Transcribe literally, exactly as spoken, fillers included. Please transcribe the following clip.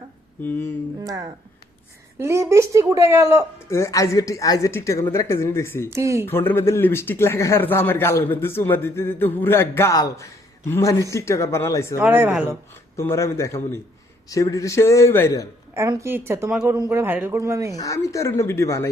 হুম। না, লিপস্টিক উঠে গেল। এ, আজকে টি- আজকে টিকটকের মধ্যে একটা জিনিস দেখছি, কি? ঠোঁটের মধ্যে লিপস্টিক লাগা আর জামার গালের মধ্যে চুমা দিতে দিতে হুরা গাল মানে টিকটকার বানা লাইছে। ওরাই ভালো। তোমার আমি দেখাবো নি, সেই ভিডিওটা সেই ভাইরাল। এখন কি ইচ্ছা তোমাকে রুম করে ভাইরাল করবো আমি? আমি তো আর অন্য ভিডিও বানাই।